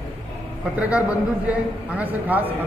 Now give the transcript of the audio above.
पत्रकार बंधू जे हांगासर खास.